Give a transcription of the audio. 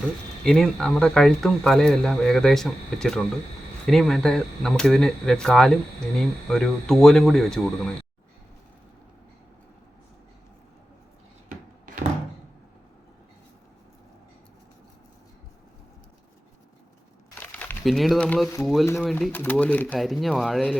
ഇനിയും നമ്മുടെ കഴുത്തും തലയും എല്ലാം ഏകദേശം വെച്ചിട്ടുണ്ട്. ഇനിയും എന്റെ നമുക്കിതിന് കാലും ഇനിയും ഒരു തൂവലും കൂടി വെച്ച് കൊടുക്കണം. പിന്നീട് നമ്മൾ തൂവലിന് വേണ്ടി ഇതുപോലെ ഒരു കരിഞ്ഞ വാഴയില.